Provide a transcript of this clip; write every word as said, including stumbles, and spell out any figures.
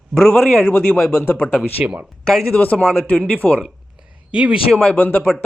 Brewery അഴിമതിയുമായി ബന്ധപ്പെട്ട വിഷയമാണ്. കഴിഞ്ഞ ദിവസമാണ് ട്വൻറ്റി ഫോറിൽ ഈ വിഷയവുമായി ബന്ധപ്പെട്ട്.